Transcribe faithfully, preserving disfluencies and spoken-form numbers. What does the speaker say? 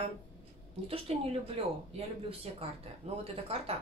Не то, что не люблю, я люблю все карты, но вот эта карта.